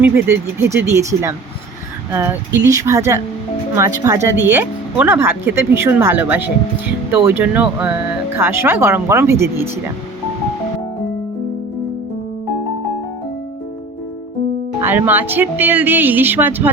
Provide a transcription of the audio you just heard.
আমি ভেজে ভেজে দিয়েছিলাম। ইলিশ ভাজা, মাছ ভাজা দিয়ে ও না ভাত খেতে ভীষণ ভালোবাসে, তো ওই জন্য খাওয়ার সময় গরম গরম ভেজে দিয়েছিলাম। আর মাছের তেল দিয়ে ইলিশ মাছ।